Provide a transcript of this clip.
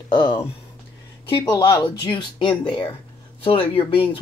Keep a lot of juice in there so that your beans